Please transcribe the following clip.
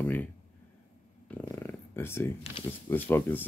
Me. All right, let's see. Let's focus.